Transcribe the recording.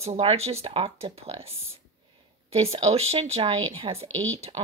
Largest octopus. This ocean giant has 8